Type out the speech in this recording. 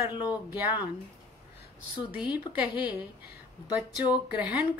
कर लो ज्ञान। सुदीप कहे बच्चों ग्रहण।